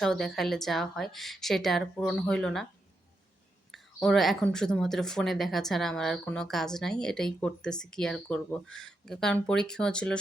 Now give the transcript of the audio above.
দেখাইলে যা হয় সেটা আর পূরণ হইল না। ওরা এখন শুধুমাত্র ফোনে দেখা ছাড়া আমার আর কোনো কাজ নাই, এটাই করতেছি, কি আর করব। কারণ পরীক্ষাও ছিল।